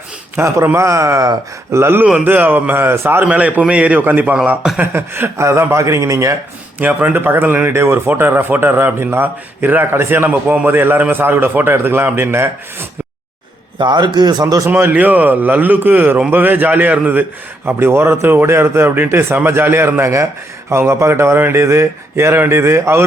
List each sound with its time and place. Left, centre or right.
0.3 s a man's voice: right
3.2 s a man's voice: centre
4.4 s a man's voice: centre
4.8 s a man's voice: right
6.7 s a man's voice: right
13.7 s a man's voice: right
14.7 s a man's voice: right